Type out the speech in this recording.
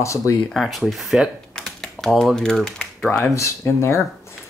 Possibly actually fit all of your drives in there.